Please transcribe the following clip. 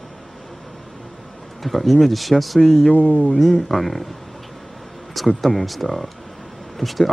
なんかイメージしやすいように作ったモンスターとして。